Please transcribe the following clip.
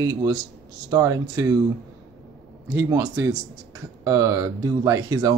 Was starting to, he wants to do like his own.